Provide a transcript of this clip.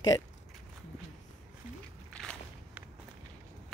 Get.